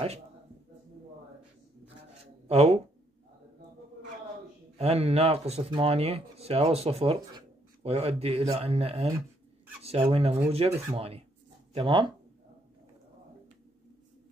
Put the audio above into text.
أو n ناقص 8 يساوي 0، ويؤدي إلى أن n يساوي موجب 8. تمام؟